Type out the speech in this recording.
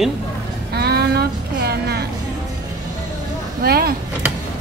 Not can. Where?